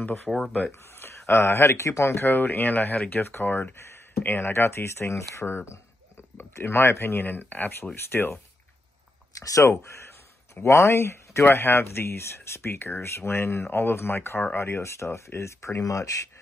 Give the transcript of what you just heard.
Before, but I had a coupon code and I had a gift card, and I got these things for, in my opinion, an absolute steal. So why do I have these speakers when all of my car audio stuff is pretty much